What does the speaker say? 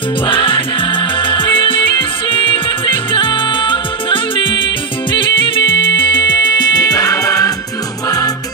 Niliishi katika dhambi mimi. Nikawa mtumwa.